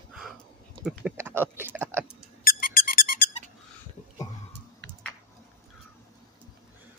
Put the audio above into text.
Oh, God.